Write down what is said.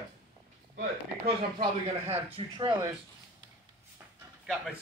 But because I'm probably going to have two trailers, got my